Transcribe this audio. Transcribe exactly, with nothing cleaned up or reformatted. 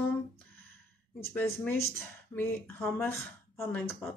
Ինչպես միշտ, մի համեղ բան ենք։